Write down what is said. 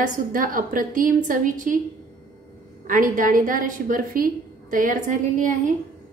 सुद्धा अप्रतिम चवीची आणि दाणेदार अशी बर्फी तयार झालेली आहे.